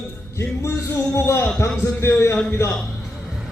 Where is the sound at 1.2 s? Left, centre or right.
Left.